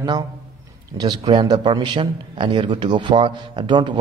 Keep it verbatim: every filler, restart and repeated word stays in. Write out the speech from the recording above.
Now just grant the permission and you're good to go. For uh, don't.